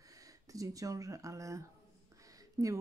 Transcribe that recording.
Tydzień ciąży, ale nie był.